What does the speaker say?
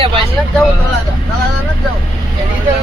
નથી જવું તળાજા, તળાજા નથી જવું.